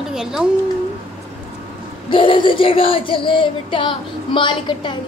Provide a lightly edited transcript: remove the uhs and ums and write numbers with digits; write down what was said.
खेल रहा हूँ। गलत जगह चले बेटा, माल इकट्ठा।